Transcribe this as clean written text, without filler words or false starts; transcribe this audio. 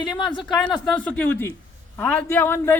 पहिली माणसं काय नसताना सुखी होती. आज देवान लय.